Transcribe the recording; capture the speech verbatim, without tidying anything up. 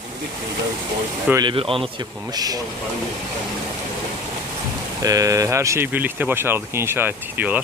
Böyle bir anıt yapılmış. Ee, her şeyi birlikte başardık, inşa ettik diyorlar.